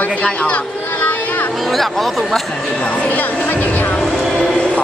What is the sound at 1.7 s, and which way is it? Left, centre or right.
Speech, centre.